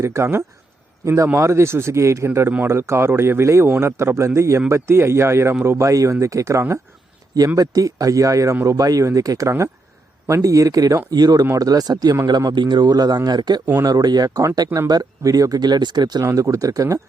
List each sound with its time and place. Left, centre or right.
0.0 s a man's voice: right
7.3 s speech: right
14.3 s speech: right
16.2 s speech: right